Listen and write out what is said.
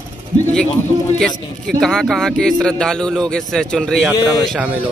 ये कहाँ कहाँ के श्रद्धालु लोग इस चुनरी यात्रा में शामिल हो?